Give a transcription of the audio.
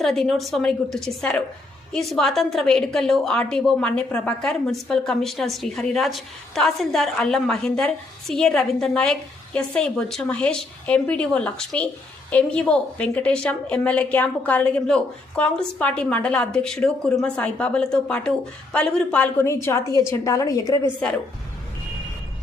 దినోత్సవమని గుర్తు చేశారు. ఈ స్వాతంత్ర వేడుకల్లో RDO Manne Prabhakar, municipal commissioner Srihariraj, tahsildar Allam Mahender, CA Ravinder Naik, SI Bojja Mahesh, MPDO Lakshmi, MEO Venkatesham, MLA camp కార్యాలయంలో Congress party మండల అధ్యక్షుడు కురుమ సాయిబాబాలతో పాటు పలువురు పాల్గొని జాతీయ జెండాలను ఎగురవేశారు.